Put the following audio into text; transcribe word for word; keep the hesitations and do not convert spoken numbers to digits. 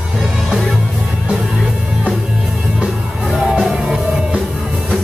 (no speech)